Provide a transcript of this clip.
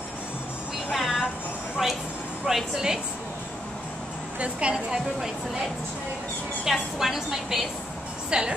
We have bracelets, this kind of type of bracelet. That's one of my best sellers.